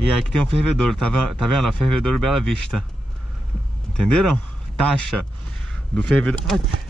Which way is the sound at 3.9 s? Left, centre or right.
Right.